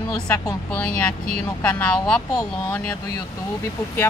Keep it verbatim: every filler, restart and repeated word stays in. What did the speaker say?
Nos acompanha aqui no canal Apolônia do YouTube, porque a